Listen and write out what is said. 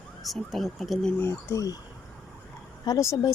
Kasi ang tagal-tagal na nito eh. Halos sabay.